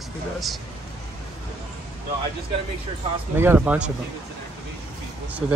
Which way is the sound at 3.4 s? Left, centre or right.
Centre.